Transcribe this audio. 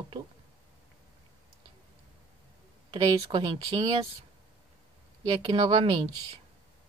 Três correntinhas e aqui novamente.